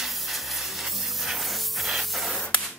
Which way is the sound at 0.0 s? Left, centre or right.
Centre.